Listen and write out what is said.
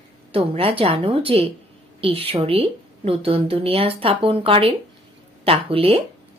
তোমরা জানো যে ঈশ্বরই নতুন দুনিয়া স্থাপন করেন, তাহলে